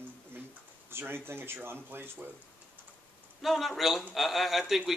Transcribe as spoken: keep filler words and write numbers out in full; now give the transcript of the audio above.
I mean, is there anything that you're unpleased with? No, not really. I, I- I think we.